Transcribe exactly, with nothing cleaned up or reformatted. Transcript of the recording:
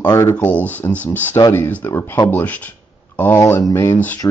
Articles and some studies that were published all in mainstream.